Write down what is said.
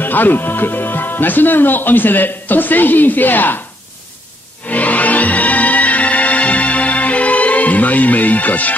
ハルク。ナショナルのお店で特製品フェア。 2枚目以下しか。